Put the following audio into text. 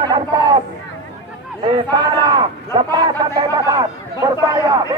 Pos di sana lepaskan tembakan berbahaya.